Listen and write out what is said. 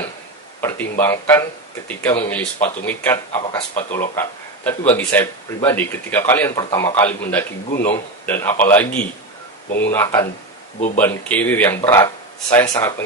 Pertimbangkan ketika memilih sepatu midcut, apakah sepatu lokal. Tapi bagi saya pribadi, ketika kalian pertama kali mendaki gunung dan apalagi menggunakan beban carrier yang berat, saya sangat